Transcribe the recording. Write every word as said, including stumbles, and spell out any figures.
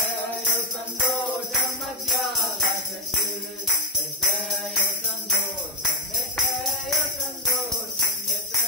സന്തോഷം മധ്യാകാശത്തിൽ, എത്രയോ സന്തോഷം, എത്രയോ സന്തോഷം.